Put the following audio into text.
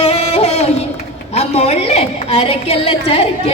അമ്മോളെ അരക്കല്ല ചരക്ക.